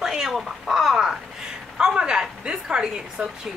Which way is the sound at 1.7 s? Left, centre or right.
Centre.